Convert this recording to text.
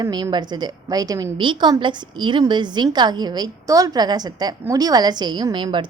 மேம்படுத்துது. Vitamin B complex, இரும்பு, zinc ஆகியவை தோல் பிரகாசத்தை, முடி வளர்ச்சியையும் மேம்படுத்தும்.